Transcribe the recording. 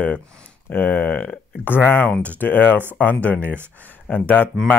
the ground, the earth underneath, and that